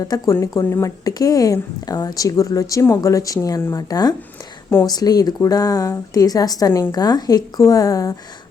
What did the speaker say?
కొన్ని కొన్ని మట్టికే చిగుర్లు వచ్చి మొగ్గలు వచ్చినాయి అన్నమాట. మోస్ట్లీ ఇది కూడా తీసేస్తాను, ఇంకా ఎక్కువ.